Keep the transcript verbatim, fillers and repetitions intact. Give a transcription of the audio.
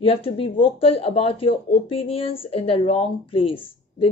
You have to be vocal about your opinions in the wrong place.